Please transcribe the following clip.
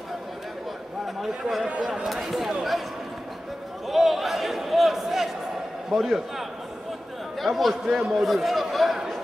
Bora, Maurício, é fera, é fera. Maurício. É você, Maurício.